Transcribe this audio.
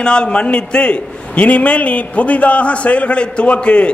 மன்னித்து இனிமேல் நீ புதிதாக செயல்களை துவக்கு.